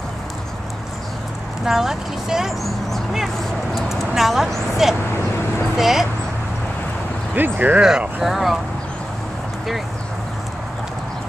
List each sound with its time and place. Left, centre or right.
1.7 s speech: centre
3.7 s speech: centre
7.3 s speech: right
8.2 s speech: centre